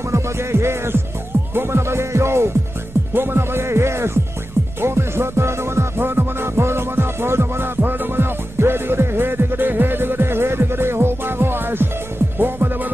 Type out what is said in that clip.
Coming up again, yes. Coming up again, yo. Coming up again, yes. Oh, Mr. Turn on up, turn on up, turn on up, turn on up, turn on up. Head, head, head, head, head, head, oh my gosh.